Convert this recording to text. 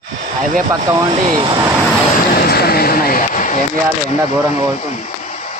Highway పక్క ఉండి ice cream తీసుకొని తింటున్నా. ఇక ఏం చేయాలి, ఎండ ఘోరంగా కొడుతుంది.